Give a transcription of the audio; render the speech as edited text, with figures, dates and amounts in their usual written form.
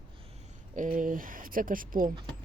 Це кашпо.